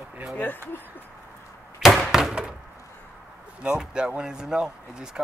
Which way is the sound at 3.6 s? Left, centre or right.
Centre.